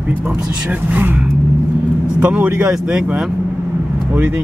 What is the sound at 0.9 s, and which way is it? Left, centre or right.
Speech, right.